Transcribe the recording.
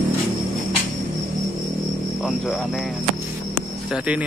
Tonjokane. Jadi ini.